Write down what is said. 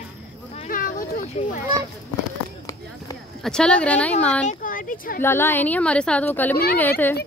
हाँ, वो छोटू है। अच्छा लग रहा है ना ईमान? लाला आए नहीं हमारे साथ, वो कल भी नहीं गए थे।